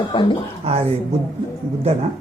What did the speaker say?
చెప్పండి. అది బుద్ధన.